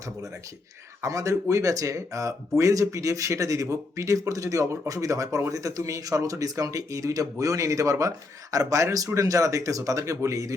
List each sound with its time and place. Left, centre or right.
1.0 s a man's voice: right